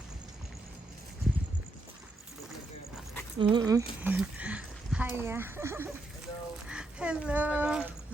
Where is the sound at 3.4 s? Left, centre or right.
Centre.